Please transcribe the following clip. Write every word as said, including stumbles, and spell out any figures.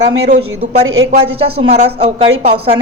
मे रोजी दुपारी एक वाजेच्या सुमारास अवकाळी पावसाने.